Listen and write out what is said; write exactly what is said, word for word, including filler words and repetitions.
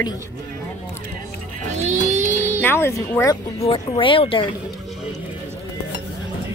Now it's real, real dirty.